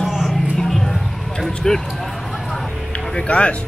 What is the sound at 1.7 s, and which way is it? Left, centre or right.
Speech, centre.